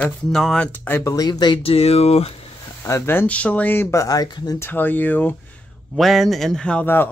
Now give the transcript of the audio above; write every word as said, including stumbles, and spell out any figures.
If not, I believe they do eventually, but I couldn't tell you when and how that